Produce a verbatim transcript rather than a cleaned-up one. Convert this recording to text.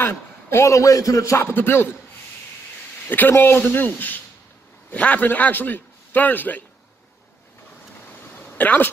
All the way to the top of the building. It came all over the news. It happened actually Thursday. And I'm